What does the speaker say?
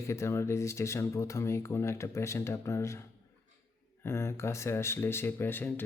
সেক্ষেত্রে আমরা রেজিস্ট্রেশন প্রথমেই কোনো একটা পেশেন্ট আপনার কাছে আসলে সেই পেশেন্ট।